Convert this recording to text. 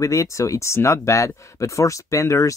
with it, so it's not bad. But for spenders,